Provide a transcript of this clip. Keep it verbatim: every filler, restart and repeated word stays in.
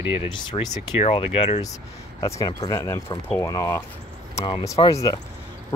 Idea to just resecure all the gutters. That's gonna prevent them from pulling off. Um, as far as the